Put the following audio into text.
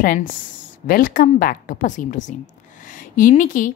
Friends, welcome back to Pasiyum Rusiyum. இன்றைக்கி